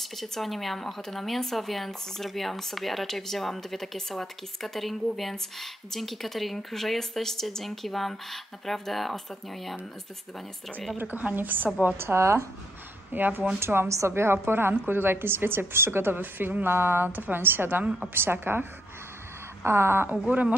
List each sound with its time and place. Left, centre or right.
0.0 s a woman's voice: centre
11.0 s a woman's voice: right
12.0 s speech: right
13.1 s a woman's voice: right
13.6 s speech: right
13.8 s a woman's voice: right
20.1 s speech: right